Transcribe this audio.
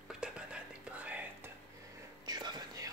Que ta banane est prête, tu vas venir.